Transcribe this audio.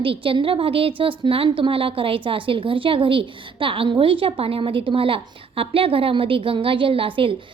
चंद्रभागेचं स्नान तुम्हाला करायचं असेल घरच्या घरी, तर आंघोळीच्या पाण्यामध्ये तुम्हाला आपल्या घरामध्ये गंगाजल असेल.